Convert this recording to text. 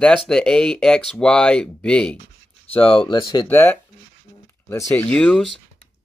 That's the AXYB. So let's hit that. Let's hit use.